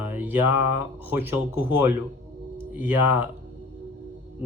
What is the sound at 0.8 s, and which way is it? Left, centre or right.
Speech, centre.